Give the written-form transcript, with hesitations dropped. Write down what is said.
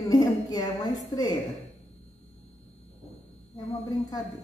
Mesmo que é uma estrela. É uma brincadeira.